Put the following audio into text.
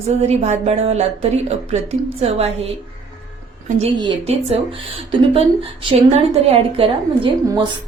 जरी भात बनवला तरी अप्रतिम चव आहे, म्हणजे येते चव. तुम्ही पण शेंगदाणे तरी ॲड करा, म्हणजे मस्त.